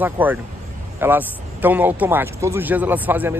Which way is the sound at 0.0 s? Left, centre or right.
Centre.